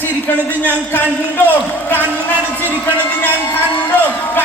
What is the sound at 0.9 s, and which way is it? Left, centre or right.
A man's voice, left.